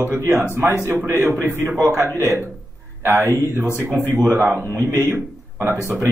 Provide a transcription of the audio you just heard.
Outra de antes, mas eu prefiro colocar direto. Aí você configura lá um e-mail, quando a pessoa